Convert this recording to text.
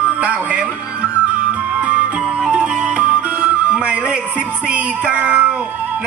ต้าวแหม หมายเลข 14 เจ้า